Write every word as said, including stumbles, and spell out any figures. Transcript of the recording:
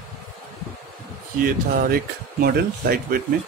ये था और एक model light weight में।